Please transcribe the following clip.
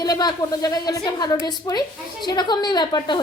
গেলে বা কোনো জায়গায় গেলে একটা ভালো ড্রেস পরি, সেরকমই ব্যাপারটা।